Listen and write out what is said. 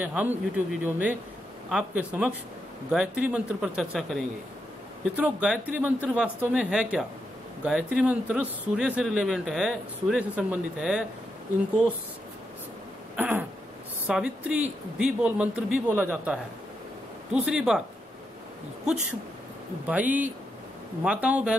हम YouTube video में आपके समक्ष गायत्री मंत्र पर चर्चा करेंगे। मित्रों, गायत्री मंत्र वास्तव में है क्या? गायत्री मंत्र सूर्य से रिलेवेंट है, सूर्य से संबंधित है। इनको सावित्री भी बोल मंत्र भी बोला जाता है। दूसरी बात, कुछ भाई माताओं बहनों।